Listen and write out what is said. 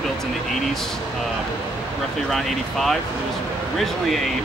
Built in the 80s, roughly around 85. It was originally a